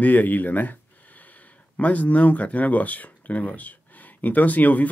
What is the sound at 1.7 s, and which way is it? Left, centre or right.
Speech, left.